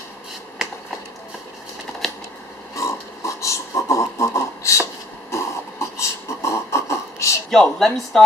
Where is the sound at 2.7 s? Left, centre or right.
Left.